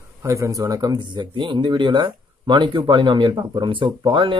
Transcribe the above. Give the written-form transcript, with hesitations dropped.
Hi friends, வணக்கம். This is சக்தி. இந்த வீடியோவில் மானிக்யூ பாலினாமியல் பார்க்க போகிறோம். ஸோ.